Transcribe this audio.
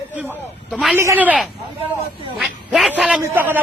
তো মারলি কেন বে? হ্যাঁ শালা, মিথ্যা কথা।